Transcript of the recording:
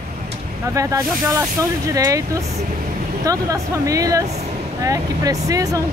Na verdade, uma violação de direitos, tanto das famílias, né, que precisam